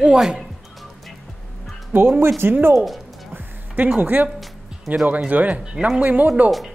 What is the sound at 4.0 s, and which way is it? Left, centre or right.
Speech, right.